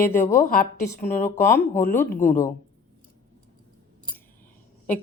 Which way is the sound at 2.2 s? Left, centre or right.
Left.